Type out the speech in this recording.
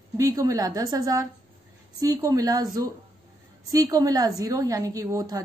B को मिला 10,000, सी को मिला 0 यानी कि वो था।